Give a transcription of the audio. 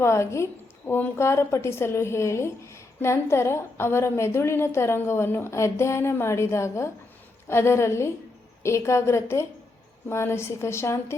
ಓಂಕಾರ ಪಠಿಸಲು ಹೇಳಿ ನಂತರ ಅವರ ಮೆದುಳಿನ ತರಂಗವನ್ನು ಅಧ್ಯಯನ ಮಾಡಿದಾಗ ಅದರಲ್ಲಿ ಏಕಾಗ್ರತೆ, ಮಾನಸಿಕ ಶಾಂತಿ.